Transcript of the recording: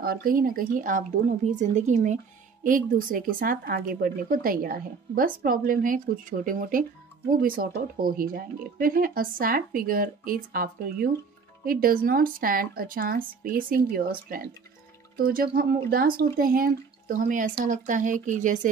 और कहीं ना कहीं आप दोनों भी ज़िंदगी में एक दूसरे के साथ आगे बढ़ने को तैयार हैं। बस प्रॉब्लम है कुछ छोटे मोटे, वो भी सॉर्ट आउट हो ही जाएंगे। फिर है a sad figure is after you, it does not stand a chance facing your strength. तो जब हम उदास होते हैं तो हमें ऐसा लगता है कि जैसे